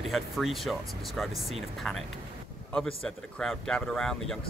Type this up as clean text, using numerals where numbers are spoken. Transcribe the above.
He heard three shots and described a scene of panic. Others said that a crowd gathered around the youngster.